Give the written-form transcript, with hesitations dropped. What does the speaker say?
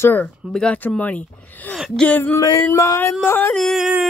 Sir, we got your money. Give me my money!